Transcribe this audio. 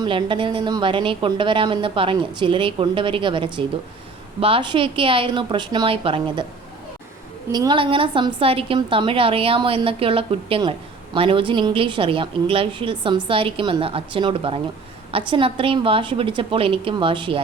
ലണ്ടനിൽ നിന്നും വരനെ കൊണ്ടുവരാമെന്ന് പറഞ്ഞ് ചിലരെ കൊണ്ടുവരിക വരെ ചെയ്തു. ഭാഷയൊക്കെയായിരുന്നു പ്രശ്നമായി പറഞ്ഞത്. നിങ്ങളെങ്ങനെ സംസാരിക്കും, തമിഴ് അറിയാമോ എന്നൊക്കെയുള്ള കുറ്റങ്ങൾ. മനോജിന് ഇംഗ്ലീഷ് അറിയാം, ഇംഗ്ലീഷിൽ സംസാരിക്കുമെന്ന് അച്ഛനോട് പറഞ്ഞു. അച്ഛൻ അത്രയും വാശി പിടിച്ചപ്പോൾ എനിക്കും വാശിയായി.